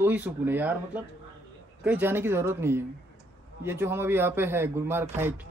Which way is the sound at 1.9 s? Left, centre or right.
Centre.